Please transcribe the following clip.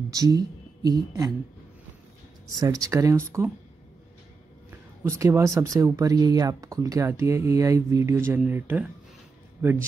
Search करें उसको। उसके बाद सबसे ऊपर ये ऐप खुल के आती है, AI video generator with।